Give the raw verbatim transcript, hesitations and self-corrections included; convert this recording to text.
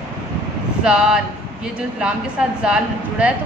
ज़ाल, ये जो लाम के साथ ज़ाल जुड़ा है तो।